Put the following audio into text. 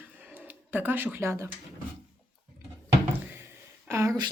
Така шухляда. А.